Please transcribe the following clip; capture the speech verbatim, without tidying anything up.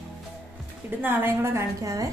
ഇടുന്ന ആളെയും കൂടെ കാണിക്കാവേ.